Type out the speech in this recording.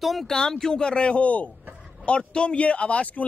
तुम काम क्यों कर रहे हो और तुम ये आवाज क्यों?